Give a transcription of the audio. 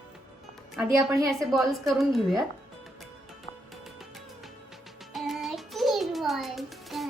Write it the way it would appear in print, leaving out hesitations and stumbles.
आधी आपण हे असे बॉल्स करून घेऊयात. Cheese balls.